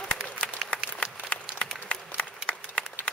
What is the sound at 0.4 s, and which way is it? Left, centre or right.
Applause, left.